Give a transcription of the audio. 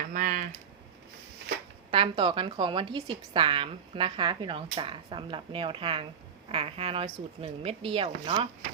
มา ตามต่อกันของวันที่ 13 นะคะ พี่น้องจ๋าสำหรับแนวทาง ฮานอยสูตร 1 เม็ดเดียวเนาะ